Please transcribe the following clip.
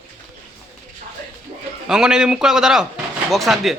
অঙ্গন, এদিকে মুখ করে দাঁড়াও, বক্স হাত দিয়ে।